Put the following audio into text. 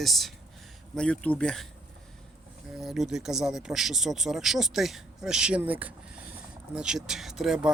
Десь на Ютубі люди казали про 646 розчинник. Значить, треба.